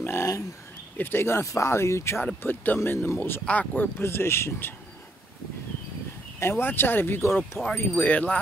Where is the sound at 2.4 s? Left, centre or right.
Left.